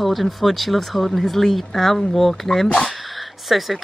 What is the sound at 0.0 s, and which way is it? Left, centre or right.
Speech, centre.